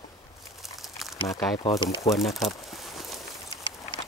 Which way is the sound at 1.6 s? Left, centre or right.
Centre.